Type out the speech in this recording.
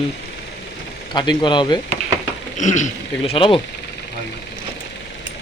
Cutting করা হবে। এগুলো সরাবো।